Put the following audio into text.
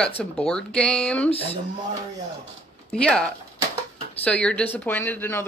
Got some board games. And a Mario. Yeah. So you're disappointed to know the